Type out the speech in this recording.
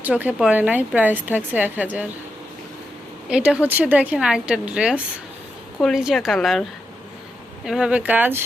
চোখে পড়ে নাই। প্রাইস থাকছে 1000। এটা হচ্ছে দেখেন আরেকটা ড্রেস, কলিজা কালার, এভাবে কাজ।